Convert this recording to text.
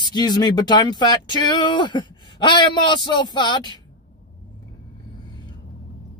Excuse me, but I'm fat too. I am also fat.